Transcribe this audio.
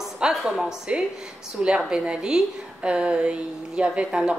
A commencé sous l'ère Ben Ali. Il y avait un